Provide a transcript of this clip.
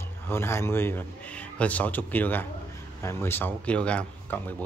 Hơn 20 rồi, hơn 60 kg, 16 kg cộng 14.